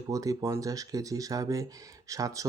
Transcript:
প্রতি 50 কেজি হিসাবে 700।